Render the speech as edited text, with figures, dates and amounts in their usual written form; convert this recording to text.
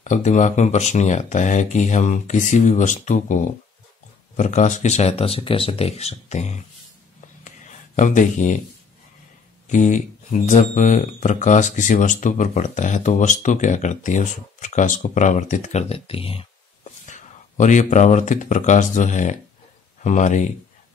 अब दिमाग में प्रश्न ये आता है कि हम किसी भी वस्तु को प्रकाश की सहायता से कैसे देख सकते हैं। अब देखिए कि जब प्रकाश किसी वस्तु पर पड़ता है तो वस्तु क्या करती है, उस प्रकाश को परावर्तित कर देती है और ये परावर्तित प्रकाश जो है हमारी